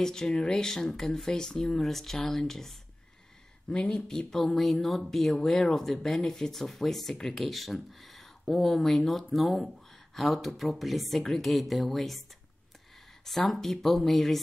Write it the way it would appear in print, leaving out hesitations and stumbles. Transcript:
Waste generation can face numerous challenges. Many people may not be aware of the benefits of waste segregation or may not know how to properly segregate their waste. Some people may